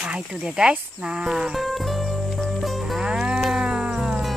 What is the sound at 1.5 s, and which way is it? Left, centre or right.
Music, centre.